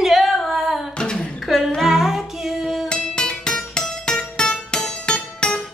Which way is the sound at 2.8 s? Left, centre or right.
Centre.